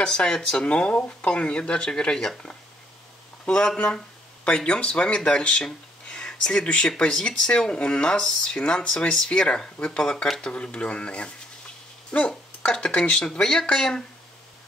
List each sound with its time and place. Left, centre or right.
0.0 s speech: centre